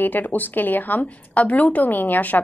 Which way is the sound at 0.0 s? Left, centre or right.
Left.